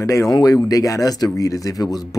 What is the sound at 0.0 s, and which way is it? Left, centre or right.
Speech, left.